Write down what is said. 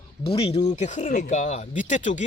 물이 이렇게 흐르니까 밑에 쪽이.